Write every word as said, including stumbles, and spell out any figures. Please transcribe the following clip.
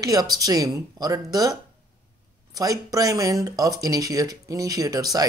Upstream or at the five prime end of initiate, initiator site.